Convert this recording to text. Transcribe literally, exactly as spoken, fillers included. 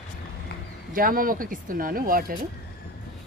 జామ మొక్కకి ఇస్తున్నాను వాటరు.